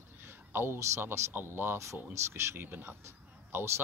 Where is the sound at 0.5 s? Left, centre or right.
Right.